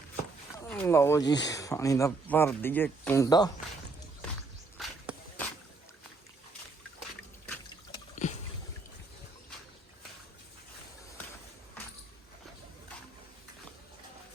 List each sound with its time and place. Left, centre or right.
0.7 s speech: centre
4.8 s walk: centre